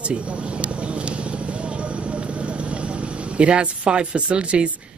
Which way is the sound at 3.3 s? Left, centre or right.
Right.